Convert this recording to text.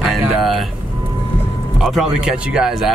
And I'll probably catch you guys